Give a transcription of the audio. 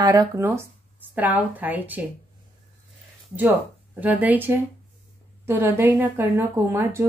કારકનો સ્ત્રાવ થાય છે. જો હૃદય છે તો હૃદયના કર્ણકોમાં જો